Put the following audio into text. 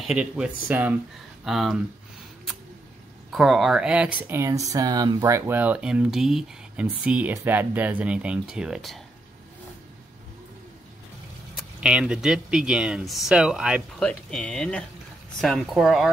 Hit it with some Coral RX and some Brightwell MD and see if that does anything to it. And the dip begins. So I put in some Coral